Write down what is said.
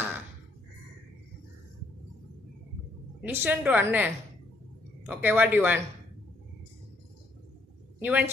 Listen to Anna. Okay, what do you want? You want